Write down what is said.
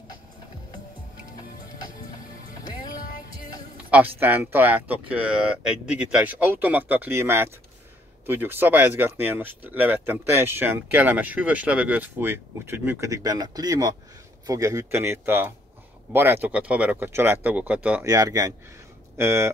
Aztán találtok egy digitális automata klímát, tudjuk szabályozgatni, én most levettem teljesen, kellemes hűvös levegőt fúj, úgyhogy működik benne a klíma, fogja hűteni itt a barátokat, haverokat, családtagokat a járgány.